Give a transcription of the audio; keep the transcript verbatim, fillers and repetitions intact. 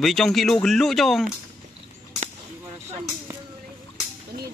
Bi cong kilo geluk cong.